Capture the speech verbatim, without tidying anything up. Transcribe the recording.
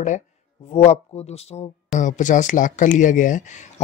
है वो आपको दोस्तों पचास लाख का लिया गया है।